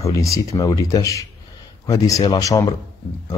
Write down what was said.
لي نسيت ما وريتاش. وهذه c'est la chambre.